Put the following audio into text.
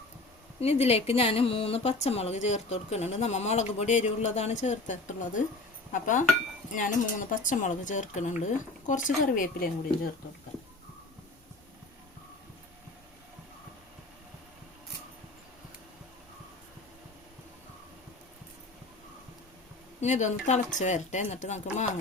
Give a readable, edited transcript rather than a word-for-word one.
ഇനി ഇതിലേക്ക് ഞാൻ 3 പച്ചമുളക് ചേർത്ത് കൊടുക്കുന്നുണ്ട്. നമ്മൾ മുളക് പൊടി എരിവുള്ളതാണ് ചേർത്തിട്ടുള്ളത്. അപ്പം ഞാൻ 3 പച്ചമുളക് ചേർക്കുന്നുണ്ട്. കുറച്ച് കറിവേപ്പിലയും കൂടി ചേർത്ത് കൊടുക്കാം. ഇനി ഇതൊന്ന് തിളച്ച് വരട്ടെ. എന്നിട്ട് നമുക്ക് മാങ്ങ